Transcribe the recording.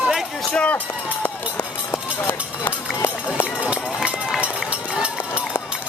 Thank you, sir.